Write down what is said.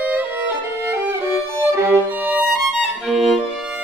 (no speech)